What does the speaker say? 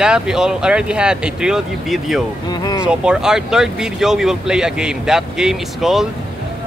That we already had a trilogy video. So for our third video, we will play a game. That game is called